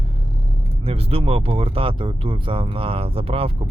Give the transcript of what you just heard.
Не вздумав повертати отут на заправку.